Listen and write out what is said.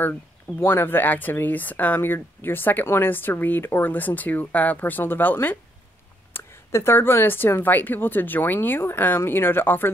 One of the activities. Your second one is to read or listen to personal development. The third one is to invite people to join you, to offer